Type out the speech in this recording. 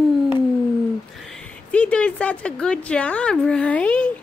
She's doing such a good job, right?